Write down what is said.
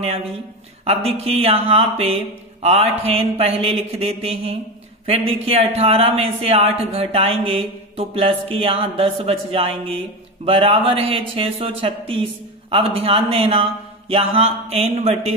अभी। अब देखिए यहाँ पे 8n पहले लिख देते हैं, फिर देखिए 18 में से 8 घटाएंगे तो प्लस के यहाँ 10 बच जाएंगे, बराबर है 636। अब ध्यान देना यहाँ n बटे